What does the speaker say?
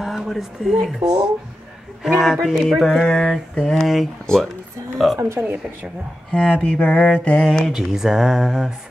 What is this? Isn't that cool? Happy birthday. What? Jesus. Oh. I'm trying to get a picture of it. Happy birthday, Jesus.